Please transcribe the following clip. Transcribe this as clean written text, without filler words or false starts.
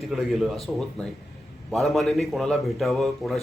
तिकडे गेलं असं होत नाही. बाळमानेंनी कोणाला भेटावं, कोणाशी.